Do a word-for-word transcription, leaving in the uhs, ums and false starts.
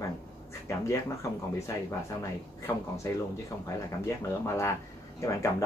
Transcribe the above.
Bạn cảm giác nó không còn bị say và sau này không còn say luôn, chứ không phải là cảm giác nữa mà là các bạn cầm.